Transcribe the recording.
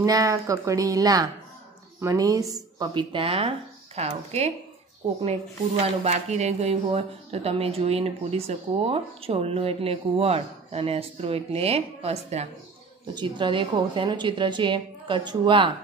મીના કકડી લા, મનીષ પપીતા ખા. ઓકે, કોકને પૂરવાનું બાકી રહી ગયું હોય તો તમે જોઈને પૂરી શકો છો. લો એટલે ઘુવડ અને અસ્ત્રો એટલે અસ્ત્રા. તો ચિત્ર દેખો, શેનું ચિત્ર છે? કછુઆ.